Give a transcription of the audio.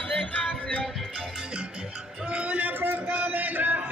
De gracia, una poca de gracia.